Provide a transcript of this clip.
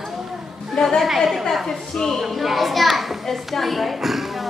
No, that I think that 15 It's done. Is done, right?